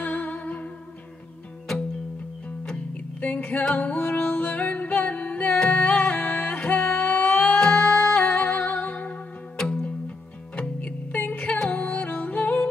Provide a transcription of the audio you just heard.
You think I would've learned by now. You think I would've learned.